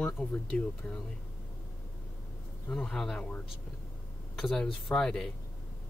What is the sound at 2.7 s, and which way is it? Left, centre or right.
Speech, centre.